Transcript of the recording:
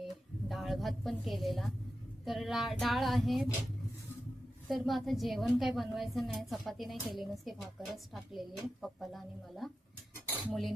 डाळ भात पण केलेला, तर डाळ आहे. तर मग आता जेवण काय बनवायचं नाही, चपाती नाही केली, नुसती भाकरच टाकलेली आहे पप्पाला आणि मला. मुलींना.